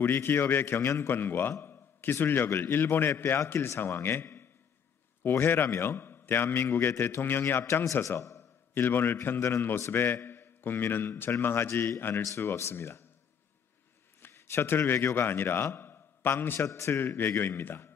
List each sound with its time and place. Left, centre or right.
0.0 s a man's voice: left
3.8 s a man's voice: left
7.8 s a man's voice: left
8.7 s a man's voice: left
14.2 s a man's voice: left
16.6 s a man's voice: left
17.0 s a man's voice: left